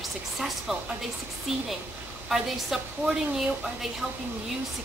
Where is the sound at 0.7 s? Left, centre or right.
Centre.